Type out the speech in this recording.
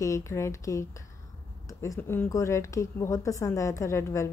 Cake, red cake, तो इनको red cake बहुत पसंद आया था, रेड वेलवेट।